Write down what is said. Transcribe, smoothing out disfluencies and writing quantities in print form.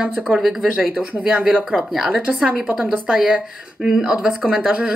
cokolwiek wyżej, to już mówiłam wielokrotnie, ale czasami potem dostaję od Was komentarze, że